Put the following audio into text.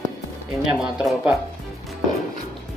Yan yan mga tropa.